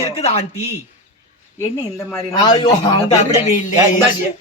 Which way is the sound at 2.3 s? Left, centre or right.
Centre.